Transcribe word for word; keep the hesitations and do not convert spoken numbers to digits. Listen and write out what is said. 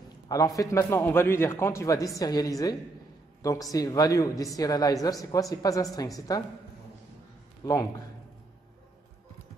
Alors en fait, maintenant, on va lui dire quand tu vas désérialiser. Donc c'est value deserializer, c'est quoi? C'est pas un string, c'est un long.